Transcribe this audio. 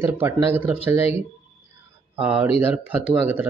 इधर पटना की तरफ चल जाएगी और इधर फतुहा की तरफ।